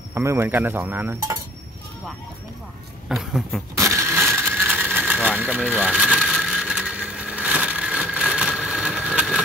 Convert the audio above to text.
ทำไม่เหมือนกันนะสองน้ำนะ หวานกับไม่หวาน หวานก็ไม่หวาน